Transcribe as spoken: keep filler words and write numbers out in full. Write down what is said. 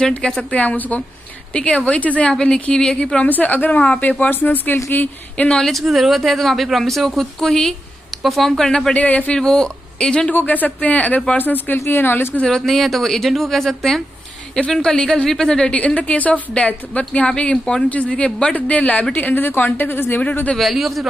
कह सकते हैं हम उसको, ठीक है। वही चीजें यहाँ पे लिखी हुई है कि प्रॉमिसर अगर वहाँ पे पर्सनल स्किल की या नॉलेज की जरूरत है तो वहाँ पे प्रॉमिसर को खुद को ही परफॉर्म करना पड़ेगा, या फिर वो एजेंट को कह सकते हैं। अगर पर्सनल स्किल की या नॉलेज की जरूरत नहीं है तो वो एजेंट को कह सकते हैं, या फिर उनका legal representative in the case of death. But यहाँ पे एक इंपॉर्टेंट चीज लिखी है, but their liability under the contract is limited to the value of the।